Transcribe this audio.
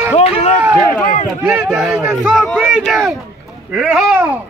Ide, ide, Soko, ide! Eha!